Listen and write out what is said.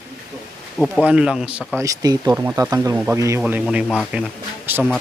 Upuan lang saka stator matatanggal mo pag ihiwalay mo na yung makina. Basta.